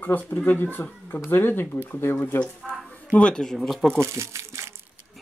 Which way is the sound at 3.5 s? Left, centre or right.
Centre.